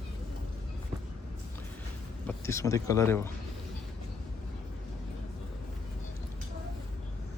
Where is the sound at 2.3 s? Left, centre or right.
Centre.